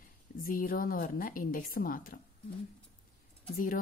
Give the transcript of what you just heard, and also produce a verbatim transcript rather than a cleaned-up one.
Zero എന്ന് പറഞ്ഞ index മാത്രം. സീറോ.